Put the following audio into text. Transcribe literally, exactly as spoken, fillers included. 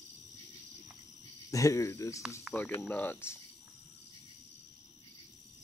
Dude, this is fucking nuts.